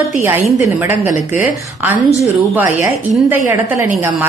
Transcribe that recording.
5 நிமிடங்களுக்கு 5 ரூபாய இந்த இடத்துல நீங்க